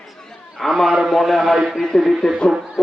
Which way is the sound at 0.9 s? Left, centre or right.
Centre.